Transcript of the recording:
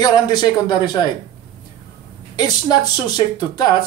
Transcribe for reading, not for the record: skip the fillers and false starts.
You're on the secondary side. It's not so safe to touch.